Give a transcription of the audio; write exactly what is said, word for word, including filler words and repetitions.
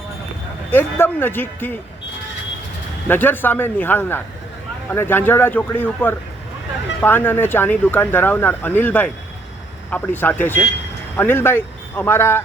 એકદમ નજીકથી નજર સામે નિહાળનાર અને ઝાંઝરડા ચોકડી ઉપર પાન અને ચાની દુકાન ધરાવનાર અનિલભાઈ આપણી સાથે છે. અનિલભાઈ, અમારા.